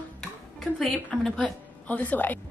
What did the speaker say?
Complete. I'm gonna put all this away.